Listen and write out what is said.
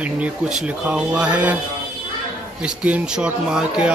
And ये कुछ लिखा हुआ है, स्क्रीनशॉट मार के।